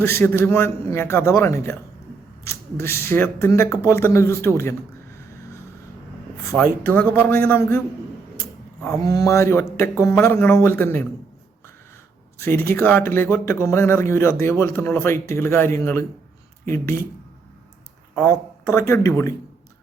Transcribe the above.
ദൃശ്യത്തിൽ ഞാൻ കഥ പറയണില്ല, ദൃശ്യത്തിന്റെ ഒക്കെ പോലെ തന്നെ ഒരു സ്റ്റോറിയാണ്. ഫൈറ്റ് എന്നൊക്കെ പറഞ്ഞു കഴിഞ്ഞാൽ നമുക്ക് അമ്മാരി ഒറ്റക്കൊമ്പൻ ഇറങ്ങണ പോലെ തന്നെയാണ്. ശരിക്കും കാട്ടിലേക്ക് ഒറ്റക്കൊമ്പൻ ഇങ്ങനെ ഇറങ്ങി വരും, അതേപോലെ തന്നെയുള്ള ഫൈറ്റുകൾ, കാര്യങ്ങൾ, ഇടി, അത്രയ്ക്ക് അടിപൊളി.